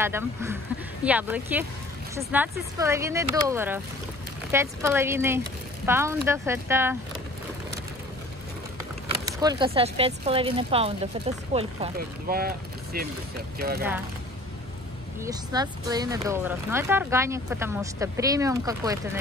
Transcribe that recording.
Рядом яблоки 16,5 долларов. 5,5 pound ов это... Сколько, Саш, 5,5 pound ов? Это сколько? Это 2,70 килограмма. Да. И 16,5 долларов. Но это organic, потому что премиум какой-то.